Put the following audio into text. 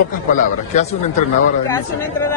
Pocas palabras, ¿qué hace una entrenadora de ¿Qué hace una entrenadora?